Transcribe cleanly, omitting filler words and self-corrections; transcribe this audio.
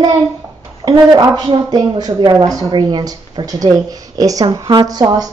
And then another optional thing, which will be our last ingredient for today, is some hot sauce.